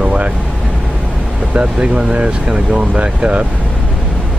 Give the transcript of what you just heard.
Whack. But that big one there is kind of going back up.